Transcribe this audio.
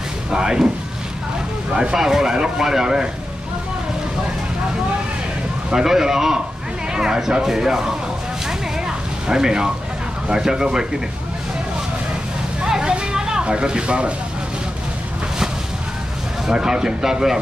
来，来100块来，拢看了咧，来都有了哈。来，小姐要哈，还没啊？来，这个袂紧的，来个一包来，来头前大哥。